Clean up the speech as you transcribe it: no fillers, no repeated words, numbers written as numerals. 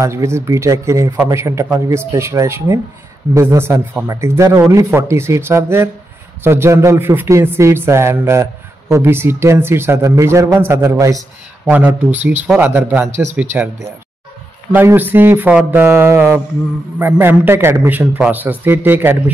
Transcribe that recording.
Which is BTech in Information Technology with specialization in Business Informatics. There are only 40 seats are there. So general 15 seats and OBC 10 seats are the major ones. Otherwise 1 or 2 seats for other branches which are there. Now you see for the MTech admission process, they take admission.